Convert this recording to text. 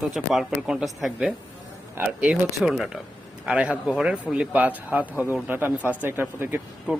হচ্ছে purple contrast থাকবে। আর এই হচ্ছে ওড়নাটা, 2.5 হাত বহরের, ফুললি 5 হাত হবে ওড়নাটা। আমি ফার্স্টে একটা আপনাদেরকে।